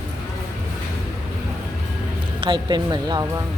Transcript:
ใครเป็นเหมือนเราบ้าง